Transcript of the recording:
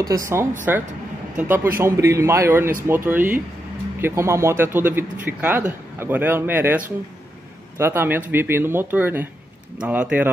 Proteção, certo? Tentar puxar um brilho maior nesse motor aí, porque como a moto é toda vitrificada, agora ela merece um tratamento VIP aí no motor, né? Na lateral.